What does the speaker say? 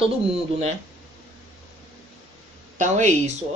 Todo mundo, né? Então é isso.